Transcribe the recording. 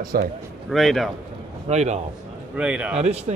Say? Radar. Radar. Radar. Now this thing.